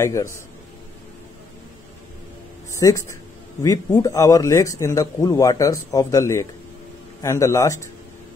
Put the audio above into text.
Tigers. Sixth, we put our legs in the cool waters of the lake. And the last,